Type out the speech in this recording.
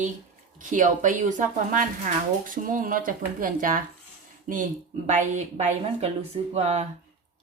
เคี่ยวไปอยู่สักประมาณ5-6 ชั่วโมงเนาะจ้ะเพื่อนๆจ้า นี่ใบมันก็รู้สึกว่า